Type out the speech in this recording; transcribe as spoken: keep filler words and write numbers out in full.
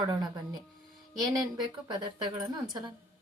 ನೋಡೋಣ ಬನ್ನಿ. ಏನೇನು ಬೇಕು ಪದಾರ್ಥಗಳನ್ನು ಒಂದ್ಸಲ.